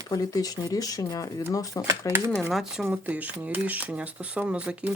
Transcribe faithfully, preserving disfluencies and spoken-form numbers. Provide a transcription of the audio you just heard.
Політичні рішення відносно України на цьому тижні. Рішення стосовно закінчення.